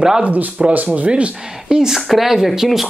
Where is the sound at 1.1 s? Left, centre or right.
Right.